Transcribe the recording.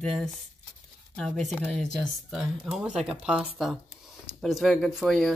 This basically is just almost like a pasta, but it's very good for you.